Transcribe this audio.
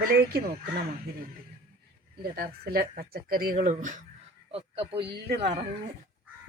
അതിലേക്ക് നോക്കുന്ന മാതിരിയുണ്ട്. എന്റെ ടെറസിലെ പച്ചക്കറികളും ഒക്കെ പുല്ല് നിറഞ്ഞ്.